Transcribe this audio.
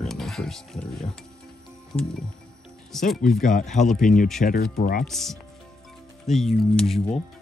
In there first. There we go. Cool. So we've got jalapeno cheddar brats, the usual.